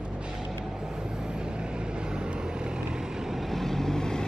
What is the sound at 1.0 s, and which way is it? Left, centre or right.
Vehicle, centre.